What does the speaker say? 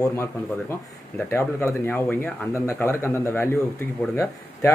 Mark வந்து பார்த்துருக்கோம். இந்த டேப்லெட் காலத்தை ஞாபகம் வைங்க. அந்தந்த கலருக்கு அந்தந்த வேல்யூ தூக்கி போடுங்க.